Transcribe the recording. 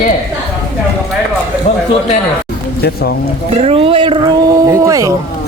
เบิ่งสุดแน่นี่ 72 รวยรวย